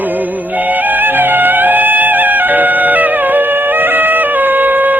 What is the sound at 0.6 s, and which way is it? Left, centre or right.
Music, right.